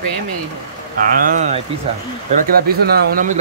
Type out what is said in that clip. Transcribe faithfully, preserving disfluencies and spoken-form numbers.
P M, dijo. Ah, hay pizza. Pero es que la pizza es una, una muy